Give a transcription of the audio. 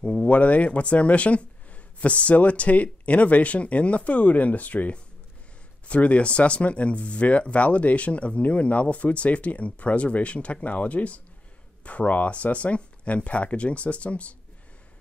What's their mission? Facilitate innovation in the food industry through the assessment and validation of new and novel food safety and preservation technologies, processing and packaging systems.